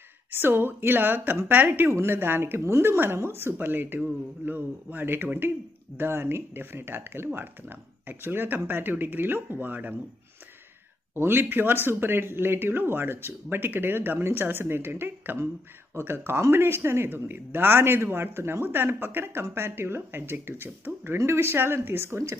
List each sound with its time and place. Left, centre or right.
0.3 s a woman's voice: right
2.6 s a woman's voice: right
11.1 s speech: right